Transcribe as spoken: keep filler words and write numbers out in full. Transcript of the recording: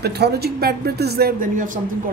Pathologic bad breath is there, then you have something called